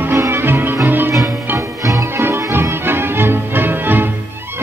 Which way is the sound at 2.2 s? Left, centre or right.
Right.